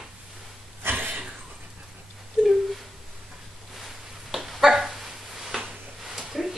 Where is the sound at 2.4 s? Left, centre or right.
Centre.